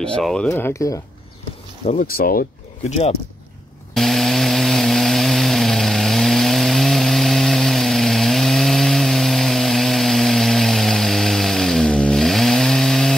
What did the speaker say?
Solid, yeah, heck yeah. That looks solid. Good job.